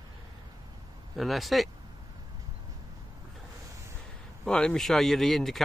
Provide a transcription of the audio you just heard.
And that's it. Right, let me show you the indicator.